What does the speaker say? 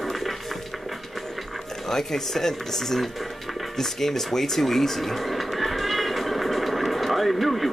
Like I said, this game is way too easy. I knew you.